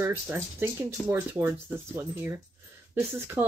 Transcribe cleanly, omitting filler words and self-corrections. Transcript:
First, I'm thinking more towards this one here. This is called